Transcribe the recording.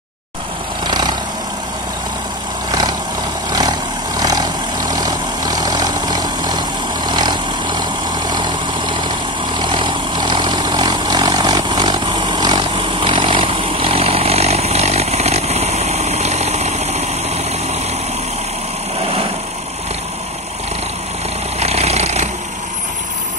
(no speech)